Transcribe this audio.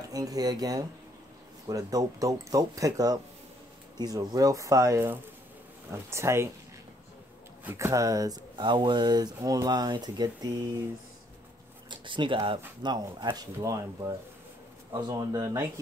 Inq here again with a dope, dope, dope pickup. These are real fire. I'm tight because I was online to get these sneaker app. Not actually online, but I was on the Nike.